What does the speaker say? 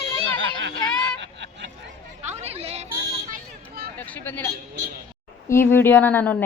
ಈ ವಿಡಿಯೋನ ನಾನು.